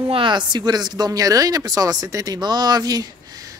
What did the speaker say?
Umas figuras aqui do Homem-Aranha, né, pessoal? 79.